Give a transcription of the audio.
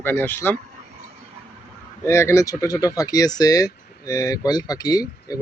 দোকানে আসলাম। এখানে ছোট ছোট পাখি আছে, কয়েল পাখি।